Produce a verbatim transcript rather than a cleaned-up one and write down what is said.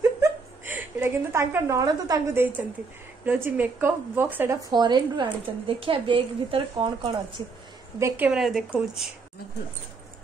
ଏଇଟା କିନ୍ତୁ ତାଙ୍କ ନଣନ୍ଦ ତାଙ୍କୁ ଦେଇଛନ୍ତି। ଏଇଟା ହଉଛି ମେକଅପ୍ ବକ୍ସ, ଏଇଟା ଫରେନରୁ ଆଣିଛନ୍ତି। ଦେଖିବା ବେଗ୍ ଭିତରେ କଣ କଣ ଅଛି, ବ୍ୟାକ୍ କ୍ୟାମେରାରେ ଦେଖଉଛି।